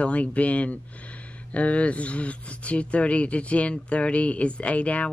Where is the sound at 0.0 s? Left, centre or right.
Left.